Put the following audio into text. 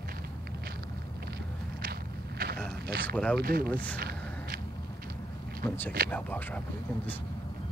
That's what I would do. I'm gonna check the mailbox right quick and just.